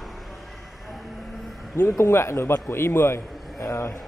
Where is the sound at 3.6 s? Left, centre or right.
Left.